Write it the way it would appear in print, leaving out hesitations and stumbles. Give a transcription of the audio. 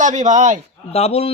যাবি ভাই। ডাবল।